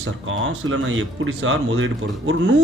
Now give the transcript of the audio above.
Sir காசுல நான் எப்படி சார் முதலீடு போகிறது? ஒரு 100